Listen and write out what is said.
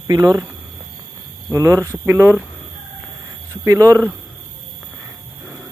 Sepi lur. Lur, sepi lur. Sepi lur.